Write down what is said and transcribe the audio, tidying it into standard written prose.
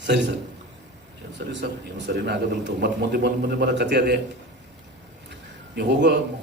ಸರಿ ಸರ್. ಏನು ಸರಿ ಸರ್, ಏನು ಸರಿನೇ ಆಗೋದಿಲ್ಲ. ಮತ್ತು ಮುಂದೆ ಮುಂದೆ ಮುಂದೆ ಬರೋ ಕತೆ ಅದೇ. ನೀವು ಹೋಗೋ.